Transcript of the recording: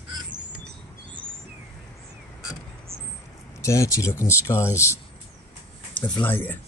Dirty looking skies of late.